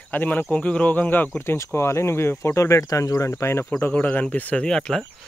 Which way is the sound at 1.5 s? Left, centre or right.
Left.